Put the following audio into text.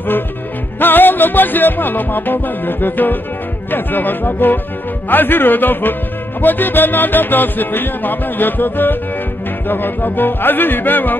Àwọn olùgbọ́sẹ̀ máa lọ máa mọ́ mẹ́yẹ tuntun. Kẹsàn-án sọ́kó. Aziro dọ́fọ̀. Àbójú bẹ́ẹ̀ náà dọ́tọ̀ sì fi yẹn máa mẹ́yẹ tuntun. Sọ̀rọ̀ sọ́kó. Azu ibẹ̀ ma.